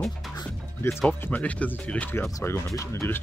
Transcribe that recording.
Und jetzt hoffe ich mal echt, dass ich die richtige Abzweigung erwische und in die richtige